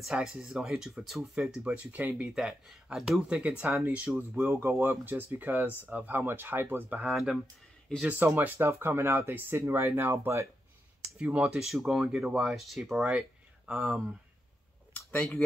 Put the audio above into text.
Taxes is gonna hit you for $250, but you can't beat that. I do think in time these shoes will go up just because of how much hype was behind them. It's just so much stuff coming out. They sitting right now, but if you want this shoe, go and get it while it's cheap, all right? Thank you.